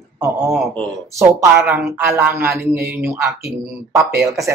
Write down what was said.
Oo. Oo. So parang alanganin ngayon yung aking papel kasi.